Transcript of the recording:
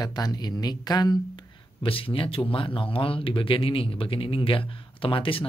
Ini kan besinya cuma nongol di bagian ini, bagian ini enggak. Otomatis.